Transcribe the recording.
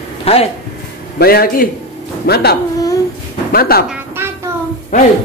Hai, Baihaqi, mantap. Mantap. Hai.